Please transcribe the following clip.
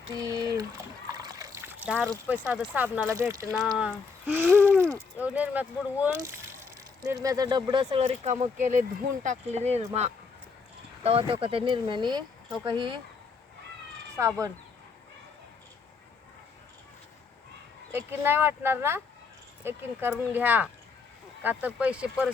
ती 10 रुपये साधं साबणाला भेटणार. एवढं निरम्यात बुडवून निरम्याचं डबडं सगळं रिकामं केले, धुवून टाकले निरमा. तेव्हा तो का त्या निरम्याने हो का ही साबण. एकीन नाही वाटणार ना, एकीन करून घ्या का तर पैसे.